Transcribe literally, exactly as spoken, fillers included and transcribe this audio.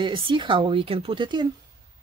See how we can put it in.